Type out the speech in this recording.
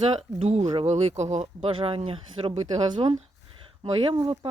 За дуже великого бажання зробити газон, в моєму випадку.